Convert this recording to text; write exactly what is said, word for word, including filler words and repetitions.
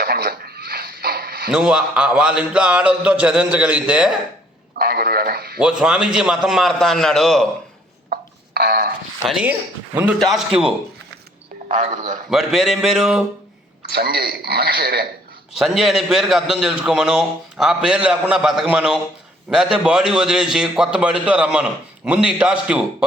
చెప్పండి సార్. నువ్వు ఆ- ఆ- వాళ్ళ ఇంట్లో ఆడలతో చదివించగలిగితే ఆ గురుగారు. ఓ స్వామీజీ మతం మారతా అన్నాడు ఆ, అని ముందు టాస్క్ ఇవ్వు. ఆ గురుగారు. వాడి పేరేం పేరు? సంజయ్, మన పేరే. సంజయ్ అనే పేరుకి అర్థం తెలుసుకోమను, ఆ పేరు లేకుండా బతకమను, లేకపోతే బాడీ వదిలేసి కొత్త బాడీతో రమ్మను. ముందు ఈ టాస్క్ ఇవ్వు.